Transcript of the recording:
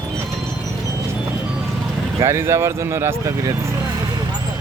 গাড়ি যাওয়ার জন্য রাস্তা ফিরে দিছে।